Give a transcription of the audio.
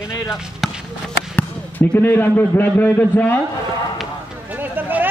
निकै नै राम्रो ब्लक रहेको छ।